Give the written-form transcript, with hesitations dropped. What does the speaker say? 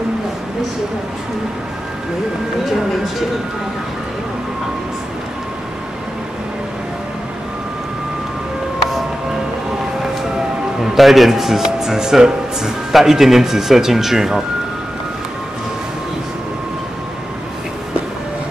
没有，我觉得没剪。带一点紫色，带一点点紫色进去哈。